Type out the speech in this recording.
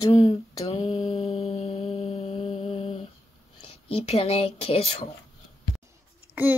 둥둥. 2편에 계속. 끝.